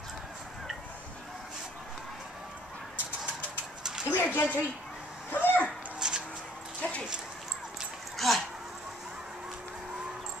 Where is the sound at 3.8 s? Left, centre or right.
Centre.